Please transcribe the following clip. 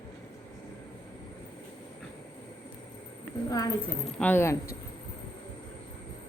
കാണിച്ചല്ലേ? അത് കാണിച്ചു.